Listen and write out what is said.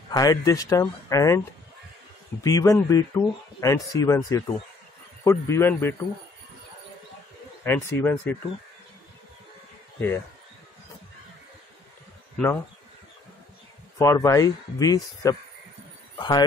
Hide this term and b1 b2 and c1 c2. Put b1 b2 and c1 c2 here. Now for y we hide.